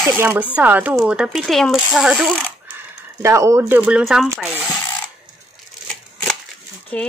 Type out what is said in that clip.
Tape yang besar tu. Tapi tape yang besar tu dah order belum sampai. Okay.